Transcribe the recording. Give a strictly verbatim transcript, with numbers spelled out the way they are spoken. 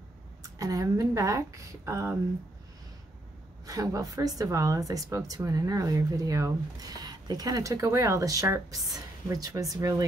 And I haven't been back. Um, well, first of all, as I spoke to in an earlier video, they kind of took away all the sharps, which was really